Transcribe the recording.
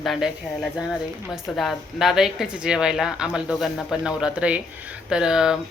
दांड्या खेळायला जाणार आहे मस्त. दादा एकट्याचे जेवायला, आम्हाला दोघांना पण नवरात्र आहे तर.